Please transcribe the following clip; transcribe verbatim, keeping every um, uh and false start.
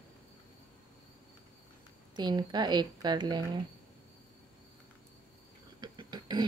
तीन का एक कर लेंगे।